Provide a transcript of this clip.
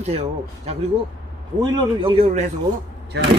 돼요. 자, 그리고 보일러를 연결을 해서, 자,